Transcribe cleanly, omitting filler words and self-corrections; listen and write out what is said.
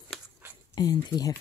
And we have